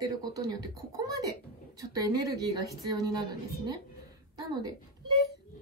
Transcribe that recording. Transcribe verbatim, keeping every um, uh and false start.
てることによって、ここまでちょっとエネルギーが必要になるんですね。なので、レ。